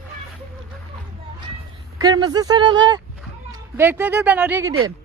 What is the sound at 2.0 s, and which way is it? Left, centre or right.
Speech, centre.